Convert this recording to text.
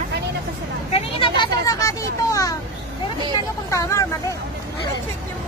Kanina pa sila. Kanina pa ito naka dito ah. Pero tignan nyo kung tama or mali. Check.